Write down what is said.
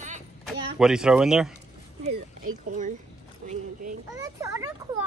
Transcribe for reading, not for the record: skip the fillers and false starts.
Yeah. What did he throw in there? His acorn.